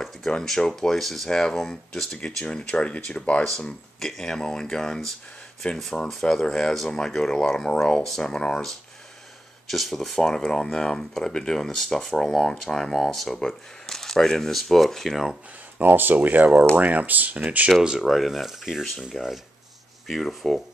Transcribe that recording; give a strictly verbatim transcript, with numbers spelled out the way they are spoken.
Like the gun show places have them, just to get you in to try to get you to buy some ammo and guns. Fin Fur and Feather has them. I go to a lot of Morrell seminars just for the fun of it on them. But I've been doing this stuff for a long time also. But right in this book, you know, and also we have our ramps, and it shows it right in that Peterson guide. Beautiful.